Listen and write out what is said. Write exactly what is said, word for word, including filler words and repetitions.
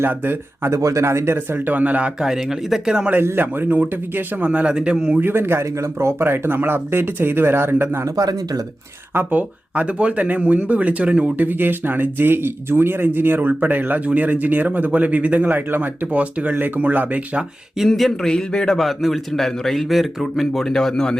അത് അതുപോലെ തന്നെ അതിന്റെ റിസൾട്ട് വന്നാൽ ആ കാര്യങ്ങൾ, ഇതൊക്കെ നമ്മളെല്ലാം ഒരു നോട്ടിഫിക്കേഷൻ വന്നാൽ അതിന്റെ മുഴുവൻ കാര്യങ്ങളും പ്രോപ്പറായിട്ട് നമ്മൾ അപ്ഡേറ്റ് ചെയ്ത് വരാറുണ്ടെന്നാണ് പറഞ്ഞിട്ടുള്ളത്. അപ്പോൾ അതുപോലെ തന്നെ മുൻപ് വിളിച്ചൊരു നോട്ടിഫിക്കേഷനാണ് J E, junior engineer ഉൾപ്പെടെയുള്ള ജൂനിയർ എഞ്ചിനീയറും അതുപോലെ വിവിധങ്ങളായിട്ടുള്ള മറ്റ് പോസ്റ്റുകളിലേക്കുമുള്ള അപേക്ഷ ഇന്ത്യൻ റെയിൽവേയുടെ ഭാഗത്ത് നിന്ന് വിളിച്ചിട്ടുണ്ടായിരുന്നു. റെയിൽവേ റിക്രൂട്ട്മെൻറ്റ് ബോർഡിന്റെ ഭാഗത്ത് നിന്ന്.